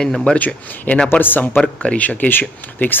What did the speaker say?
Number છે એના પર સંપર્ક કરી શકે છે. તો એક.